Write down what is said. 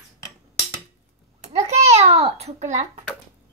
이렇게 해요. 젓가락.